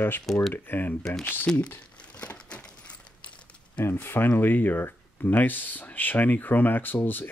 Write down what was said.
Dashboard and bench seat. And finally, your nice shiny chrome axles.